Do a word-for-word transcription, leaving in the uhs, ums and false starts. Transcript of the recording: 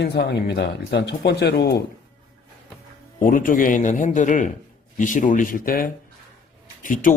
사항입니다. 일단 첫 번째로 오른쪽에 있는 핸들을 미시로 올리실 때 뒤쪽.